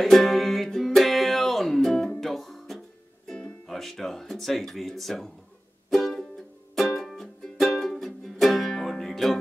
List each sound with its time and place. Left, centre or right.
0.0 s music: centre
3.3 s music: centre
3.7 s a sound: centre
5.9 s music: centre